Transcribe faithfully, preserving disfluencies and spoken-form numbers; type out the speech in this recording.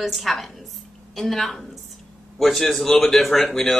Cabins in the mountains. Which is a little bit different. We know.